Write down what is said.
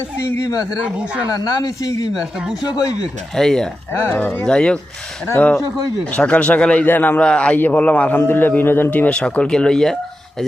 চিংড়ি মাছ, এটা ভুসো না, নামই চিংড়ি মাছ, তো ভুসো কইবে কা? হ্যাঁ, যাই হোক, তো সকাল সকাল এই দেখেন আমরা আইয়ে পড়লাম আলহামদুলিল্লাহ বিনোদন টিমের সকলকে লইয়া। এই।